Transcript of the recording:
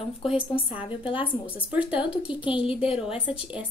Ficou responsável pelas moças. Portanto, que quem liderou essa